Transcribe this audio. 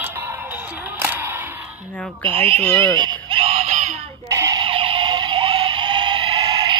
Now guys, look.